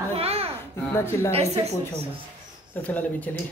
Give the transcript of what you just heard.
इतना चिल्ला रही थी पूछो मत। तो फिलहाल अभी चलिए।